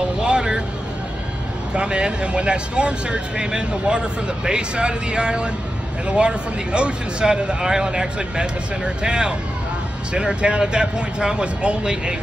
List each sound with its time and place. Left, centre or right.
0.2 s vehicle: centre
1.7 s speech: right